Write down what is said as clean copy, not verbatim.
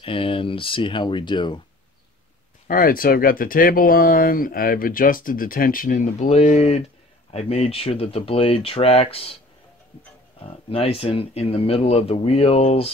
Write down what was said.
and see how we do. Alright, so I've got the table on. I've adjusted the tension in the blade. I've made sure that the blade tracks nice and in the middle of the wheels.